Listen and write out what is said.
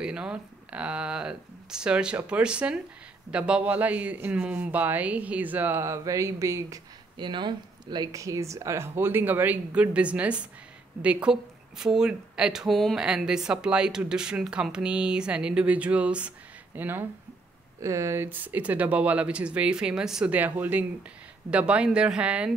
You know, search a person, Dabbawala in Mumbai. He's a very big, you know, like he's holding a very good business. They cook food at home and they supply to different companies and individuals, you know. It's a Dabbawala which is very famous. So they are holding dabba in their hand.